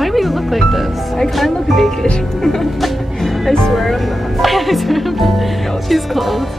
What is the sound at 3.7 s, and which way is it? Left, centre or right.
Speech, centre.